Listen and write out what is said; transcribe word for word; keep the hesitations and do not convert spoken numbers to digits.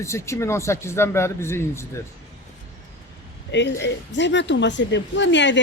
iki min on səkkizdən bəri bizi incidir. E, e, zəhmət olmasa deyin, pula niyə?